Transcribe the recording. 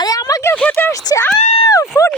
আরে আমাকেও খেতে আসছে। ফোন।